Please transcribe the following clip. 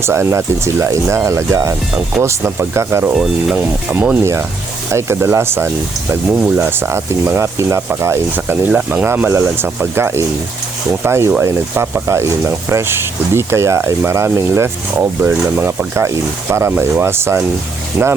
Saan natin sila inaalagaan. Ang cause ng pagkakaroon ng ammonia ay kadalasan nagmumula sa ating mga pinapakain sa kanila, mga malalansang pagkain. Kung tayo ay nagpapakain ng fresh o di kaya ay maraming leftover na mga pagkain para maiwasan na.